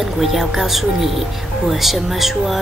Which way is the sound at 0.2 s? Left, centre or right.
Centre.